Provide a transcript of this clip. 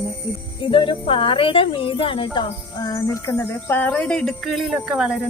ഇതൊരു പാറയുടെ മീതാണ് കേട്ടോ നിൽക്കുന്നത്. പാറയുടെ ഇടുക്കുകളിലൊക്കെ വളരുന്ന.